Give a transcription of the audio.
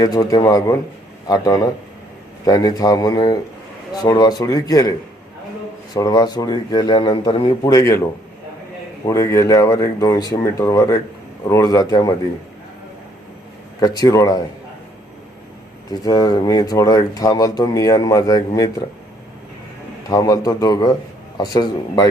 येत होते मागून ऑटोनं, त्यांनी थांबून सोडवासोडवी केले. सोडवासोडवी केल्यानंतर मी पुढे गेलो. पुढे गेल्यावर एक 200 मीटरवर एक रोड जात्यामध्ये कच्ची रोड आहे, तिथं मी थोडं थांबलतो. मी आणि माझा एक मित्र थांबलतो दोघं असंच बाईक.